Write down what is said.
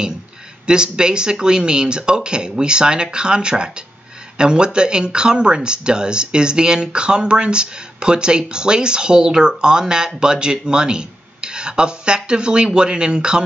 This basically means, okay, we sign a contract. And what the encumbrance does is the encumbrance puts a placeholder on that budget money. Effectively, what an encumbrance